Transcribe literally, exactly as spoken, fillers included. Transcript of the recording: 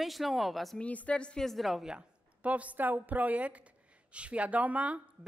Myślą o was w Ministerstwie Zdrowia powstał projekt Świadoma.